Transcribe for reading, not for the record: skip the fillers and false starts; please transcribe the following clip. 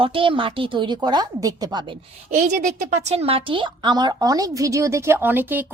পটে মাটি তৈরি করা দেখতে পাবেন। এই যে দেখতে পাচ্ছেন মাটি, আমার অনেক ভিডিও দেখে অনেকেই